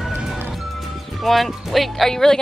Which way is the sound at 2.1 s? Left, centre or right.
Centre.